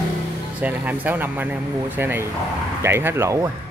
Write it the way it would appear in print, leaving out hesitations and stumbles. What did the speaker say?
Xe này 26 năm anh em mua xe này chạy hết lỗ rồi.